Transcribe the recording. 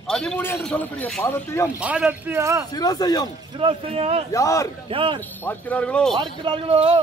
அடிமுடி என்று சொல்லக்கூடிய பாதத்தையும் சிரசையும் யார் யார் பார்க்கிறார்களோ.